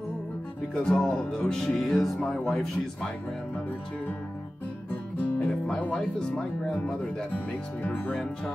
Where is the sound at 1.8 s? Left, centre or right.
Centre.